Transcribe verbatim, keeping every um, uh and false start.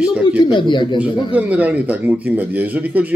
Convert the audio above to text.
No, multimedia typu, no generalnie tak, multimedia. Jeżeli chodzi